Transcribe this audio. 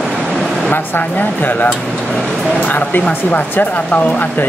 Maksanya dalam arti masih wajar atau ada